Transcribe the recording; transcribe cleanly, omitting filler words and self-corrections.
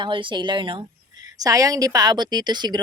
Wholesaler, no? Sayang hindi pa abot dito si.